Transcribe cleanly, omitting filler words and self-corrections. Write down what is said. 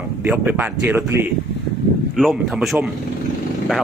เดี๋ยวไปบ้านเจลอตเตอรี่ ล่มท่านผู้ชม นะครับ